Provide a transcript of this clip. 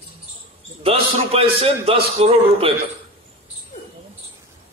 10 रुपए से 10 करोड़ रुपए तक।